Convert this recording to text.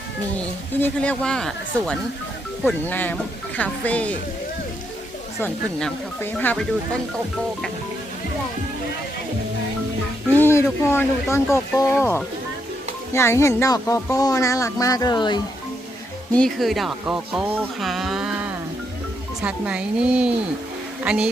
มีที่นี่เขาเรียกว่าสวนขุนน้ำคาเฟ่ สวนขุนน้ำคาเฟ่พาไปดูต้นโกโก้กัน นี่ทุกคนดูต้นโกโก้ อยากเห็นดอกโกโก้น่ารักมากเลย นี่คือดอกโกโก้ค่ะ ชัดไหมนี่ อันนี้